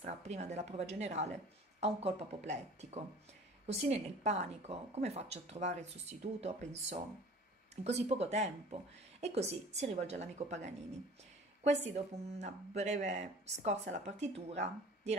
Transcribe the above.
Prima della prova generale ha un colpo apoplettico. Rossini è nel panico. Come faccio a trovare il sostituto? Pensò. In così poco tempo. E così si rivolge all'amico Paganini. Questi, dopo una breve scorsa alla partitura, dirà.